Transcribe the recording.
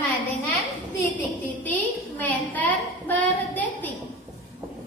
Dengan titik-titik meter per detik.